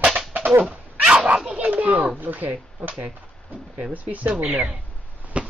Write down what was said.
Oh. No, okay. Okay, let's be civil now.